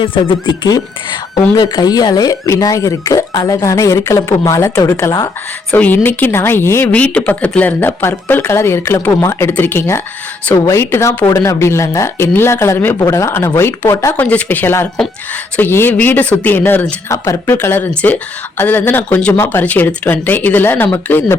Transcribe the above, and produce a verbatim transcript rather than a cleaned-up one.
சதுர்த்திக்கு உங்கள் கையாலே விநாயகருக்கு அழகான எருக்களப்பூ மாலை தொடுக்கலாம். ஸோ இன்றைக்கி நான் என் வீட்டு பக்கத்தில் இருந்த பர்பிள் கலர் எருக்களப்பூ மா எடுத்திருக்கீங்க. ஸோ ஒயிட்டு தான் போடணும் அப்படின்னு இல்லைங்க, எல்லா கலருமே போடலாம். ஆனால் ஒயிட் போட்டால் கொஞ்சம் ஸ்பெஷலாக இருக்கும். ஸோ என் வீடு சுற்றி என்ன இருந்துச்சுன்னா பர்பிள் கலர் இருந்துச்சு. அதுலேருந்து நான் கொஞ்சமாக பறித்து எடுத்துகிட்டு வந்துட்டேன். இதில் நமக்கு இந்த